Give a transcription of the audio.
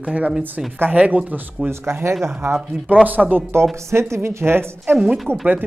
Carregamento sem fio, carrega outras coisas, carrega rápido, processador top, 120 Hz, é muito completo.